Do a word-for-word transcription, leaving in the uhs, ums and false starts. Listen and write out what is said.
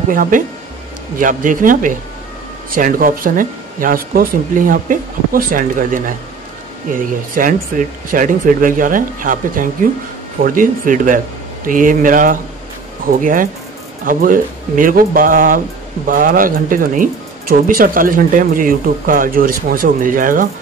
यहाँ पे ये आप देख रहे हैं, यहाँ पे सेंड का ऑप्शन है, यहाँ उसको सिंपली यहाँ पे आपको सेंड कर देना है। ये देखिए send feed sending feedback जा रहा है यहाँ पे, thank you for the feedback. तो ये मेरा हो गया है। अब मेरे को बारह घंटे तो नहीं, चौबीस अड़तालीस घंटे में मुझे यूट्यूब का जो रिस्पॉन्स है वो मिल जाएगा।